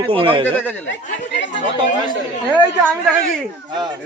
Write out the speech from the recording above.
এই যে আমি দেখেছি।